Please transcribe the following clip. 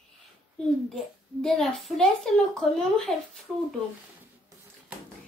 De la fresa nos comemos el fruto.